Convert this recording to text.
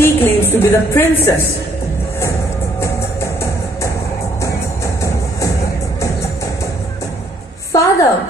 She claims to be the princess. Father,